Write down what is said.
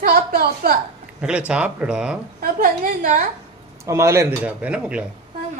மக்களே சாப்பிடுடா. ஆமாம், அதில் இருந்து சாப்பிடு. என்ன மக்களே?